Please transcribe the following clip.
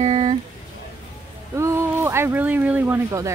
Ooh, I really, really want to go there.